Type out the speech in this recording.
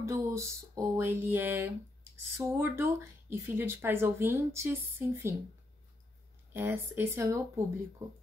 Ou ele é surdo e filho de pais ouvintes, enfim. Esse é o meu público.